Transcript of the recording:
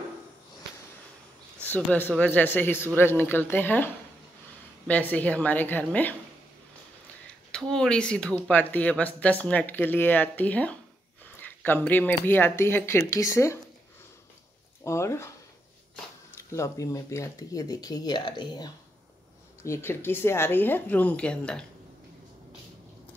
सुबह सुबह जैसे ही सूरज निकलते हैं वैसे ही हमारे घर में थोड़ी सी धूप आती है, बस 10 मिनट के लिए आती है। कमरे में भी आती है खिड़की से और लॉबी में भी आती है। ये देखिए, ये आ रही है, ये खिड़की से आ रही है रूम के अंदर।